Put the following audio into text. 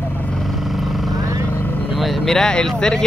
Mira, el Sergio.